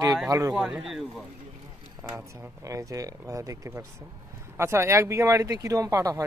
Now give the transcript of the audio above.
ভালোর উপর না? আচ্ছা, এই যে ভাইয়া দেখতে পাচ্ছেন। আচ্ছা, এক বিঘা মাটিতে কিরকম পাটা হয়?